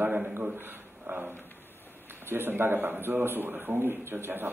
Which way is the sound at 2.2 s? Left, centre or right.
Right.